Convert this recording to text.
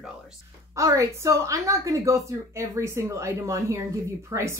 All right, so I'm not going to go through every single item on here and give you price